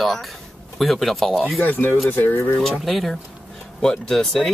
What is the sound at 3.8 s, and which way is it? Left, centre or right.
Speech, centre.